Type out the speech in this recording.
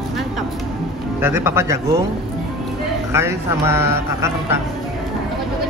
Mantap. Jadi papa jagung, Kai sama kakak kentang. Aku juga.